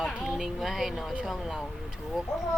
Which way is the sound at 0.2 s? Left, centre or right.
Centre.